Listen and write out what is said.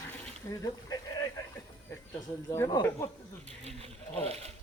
একটা।